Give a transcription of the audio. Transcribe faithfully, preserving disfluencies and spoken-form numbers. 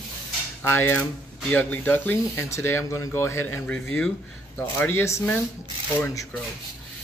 I am the Ugly Duckling, and today I'm going to go ahead and review the Artius Men Orange Grove.